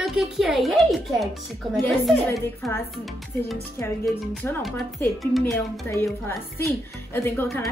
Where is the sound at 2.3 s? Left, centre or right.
Centre.